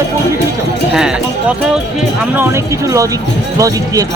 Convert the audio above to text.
পৌঁছেছি তো। হ্যাঁ। এখন কথা হচ্ছে আমরা অনেক কিছু লজিক দিয়ে।